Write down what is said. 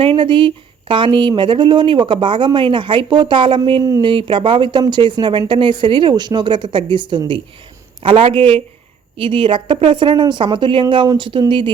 కానీ మెదడులోని ఒక భాగమైన హైపోథాలమిన్ని ప్రభావితం చేసిన వెంటనే శరీర ఉష్ణోగ్రత తగ్గిస్తుంది. అలాగే ఇది రక్త ప్రసరణను సమతుల్యంగా ఉంచుతుంది.